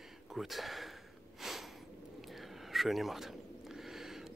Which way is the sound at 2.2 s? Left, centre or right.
Centre.